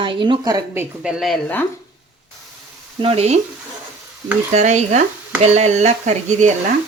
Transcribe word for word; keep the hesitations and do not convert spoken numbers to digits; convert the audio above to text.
ಇನ್ನೂ ಕರಗಬೇಕು ಬೆಲ್ಲ ಎಲ್ಲ. ನೋಡಿ, ಈ ಥರ ಈಗ ಬೆಲ್ಲ ಎಲ್ಲ ಕರಗಿದೆಯಲ್ಲ.